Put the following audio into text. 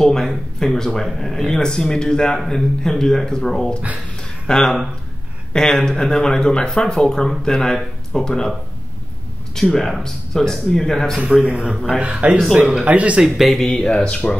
Pull my fingers away. And you're going to see me do that and him do that because we're old. And then when I go to my front fulcrum, then I open up two atoms. So it's, you're going to have some breathing room, right? I usually say baby squirrel.